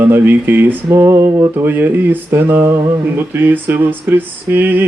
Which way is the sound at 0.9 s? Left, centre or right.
Right.